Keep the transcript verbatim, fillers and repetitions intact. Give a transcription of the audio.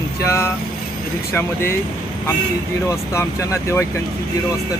आमच्या रिक्षामध्ये आमची दीड वाजता, आमच्या नातेवाईकांची दीड वाजता.